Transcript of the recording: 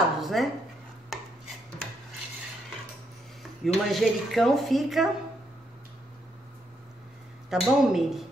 Né? E o manjericão fica... Tá bom, Miri?